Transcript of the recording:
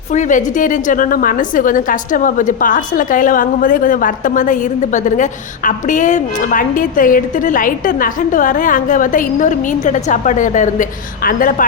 Full vegetarian சொன்னோன்னா மனசு கொஞ்சம் கஷ்டமாக போச்சு. பார்சலை கையில் வாங்கும்போதே கொஞ்சம் வருத்தமாக தான் இருந்து பார்த்துருங்க. அப்படியே வண்டியை எடுத்துகிட்டு லைட்டாக நகண்டு வரேன். அங்கே பார்த்தா இன்னொரு மீன் கடை சாப்பாடு கடை இருந்து அந்த.